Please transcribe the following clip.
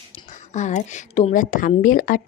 আর তোমরা থাম্বনেল আর।